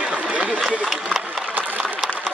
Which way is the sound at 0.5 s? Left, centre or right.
Centre.